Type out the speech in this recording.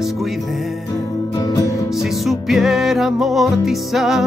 Descuidé. Si supiera amortizar.